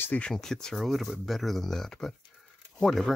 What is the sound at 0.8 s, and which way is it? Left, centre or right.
Speech, centre.